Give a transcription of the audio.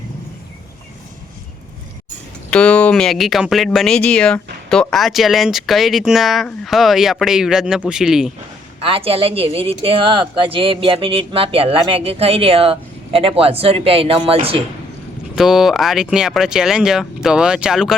તો Maggi complete બની જઈએ. તો આ ચેલેન્જ કઈ રીતના એ આપણે યુવરાજને પૂછી લઈએ. આ ચેલેન્જ એવી રીતે કે જે 2 મિનિટમાં પહેલાં મેગી ખાઈ લે એને 500 રૂપિયા ઇનામ મળશે. તો આ રીતની આપણે ચેલેન્જ. તો હવે ચાલુ કર.